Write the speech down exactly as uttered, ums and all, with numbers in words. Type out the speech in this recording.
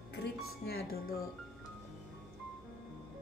Gritsnya dulu.